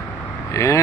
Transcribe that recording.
Yeah.